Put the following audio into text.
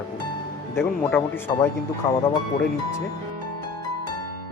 দেখুন মোটামুটি সবাই কিন্তু খাওয়া দাওয়া করে নিচ্ছে।